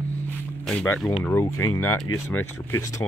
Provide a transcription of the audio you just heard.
Think about going to Rural King night and get some extra pistol.